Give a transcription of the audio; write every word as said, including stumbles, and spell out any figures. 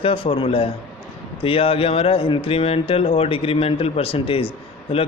का फॉर्मूला है। तो ये आ गया हमारा इंक्रीमेंटल और डिक्रीमेंटल परसेंटेज, मतलब।